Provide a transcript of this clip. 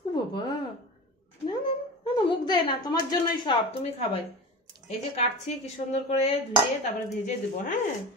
ও বাবা, না না না না, মুখ দেয় না, তোমার জন্যই সব, তুমি খাবাই। এই যে কাটছি কি সুন্দর করে ধুয়ে তারপরে ভেজে দেবো। হ্যাঁ।